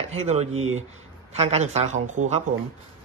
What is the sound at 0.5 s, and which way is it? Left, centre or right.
Speech, right.